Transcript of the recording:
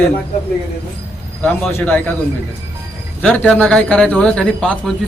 रामभाऊ शेठ, ऐका 2 मिनिटं. जर त्यांना काही करायचं होतं, त्यांनी 5-25.